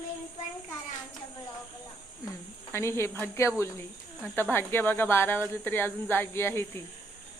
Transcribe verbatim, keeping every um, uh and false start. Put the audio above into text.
पण करा आमच्या ब्लॉगला. हम्म. आणि हे भाग्या बोलली. आता भाग्य बघा, बारा वाजले तरी अजून जागी आहे ती.